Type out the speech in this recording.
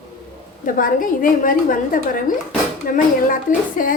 இந்த பாருங்கள், இதே மாதிரி வந்த பிறகு நம்ம எல்லாத்துலேயும்.